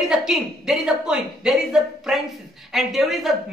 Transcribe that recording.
Is a king, there is a queen, there is a princess, and there is a